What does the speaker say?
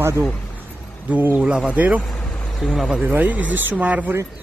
Do lavadeiro, tem um lavadeiro aí, existe uma árvore.